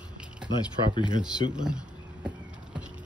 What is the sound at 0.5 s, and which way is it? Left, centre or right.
Speech, centre.